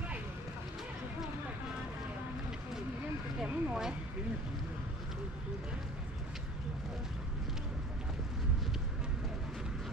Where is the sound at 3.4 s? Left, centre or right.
Centre.